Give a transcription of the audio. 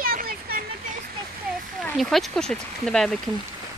Не хочешь кушать? Давай я выкину.